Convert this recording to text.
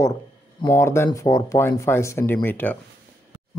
More than 4.5 cm.